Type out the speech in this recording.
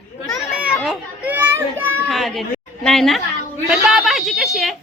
हो. हा, देते. नाही ना, पण पावभाजी कशी आहे?